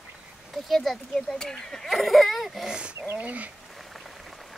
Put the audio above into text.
Te ke da, te ke da.